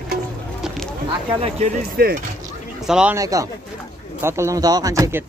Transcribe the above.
Akalar kelishdi. Assalomu alaykum. Sotildimi tog'a, qancha ketdi?